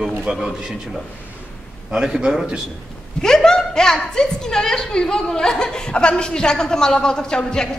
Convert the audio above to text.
Uwagę od 10 lat. Ale chyba erotyczny. Chyba? Jak? Cycki na wierzchu i w ogóle. A pan myśli, że jak on to malował, to chciał ludzi jakoś